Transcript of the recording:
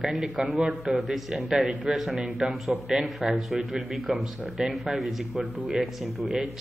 Kindly convert this entire equation in terms of tan phi, so it will become tan phi is equal to x into h.